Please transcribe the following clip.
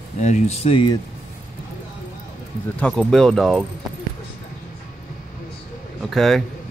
As you see, it is a Taco Bell dog. Okay.